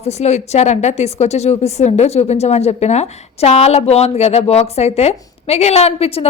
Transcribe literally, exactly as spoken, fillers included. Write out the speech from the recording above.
ఆఫీస్లో ఇచ్చారంట, తీసుకొచ్చి చూపిస్తుండు, చూపించమని చెప్పిన. చాలా బాగుంది కదా బాక్స్ అయితే. మీకు ఎలా అనిపించిందో?